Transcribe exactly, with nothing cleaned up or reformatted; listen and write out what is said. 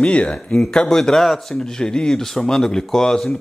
Em carboidratos sendo digeridos, formando glicose, indo